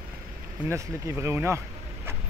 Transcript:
والناس اللي كيبغيونا.